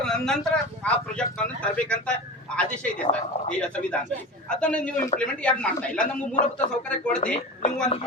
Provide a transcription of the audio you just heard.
ನಂತರ ಆ ಪ್ರಾಜೆಕ್ಟ್ ಅನ್ನು ತರಬೇಕಂತ ಆದೇಶ ಇದೆ ಸರ್ ಈ ಸಂವಿಧಾನದಲ್ಲಿ. ಅದನ್ನು ನೀವು ಇಂಪ್ಲಿಮೆಂಟ್ ಯಾಕೆ ಮಾಡ್ತಾ ಇಲ್ಲ? ನಮ್ಗೆ ಮೂಲಭೂತ ಸೌಕರ್ಯ ಕೊಡದೆ ನೀವು ಒಂದು.